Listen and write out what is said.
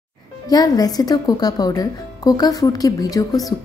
यार वैसे तो Coca powder Coca fruit के बीजों को सूखा।